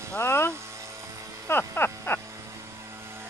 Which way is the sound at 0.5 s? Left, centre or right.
Right.